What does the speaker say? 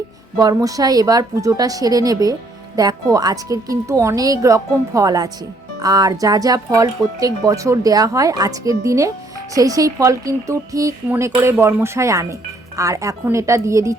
বরমশাই এবার পুজোটা সেরে নেবে। দেখো আজকের কিন্তু অনেক রকম ফল আছে, আর যা যা ফল প্রত্যেক বছর দেয়া হয় আজকের দিনে সেই সেই ফল কিন্তু ঠিক মনে করে বরমশাই আনে। আর এখন এটা দিয়ে দিচ্ছে।